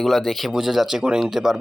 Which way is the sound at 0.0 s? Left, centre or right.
Centre.